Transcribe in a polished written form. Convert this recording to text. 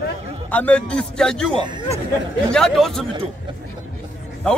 Amedischargiwa Kenyatta Hospital. Na